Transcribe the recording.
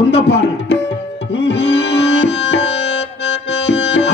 சொந்த பாடல்.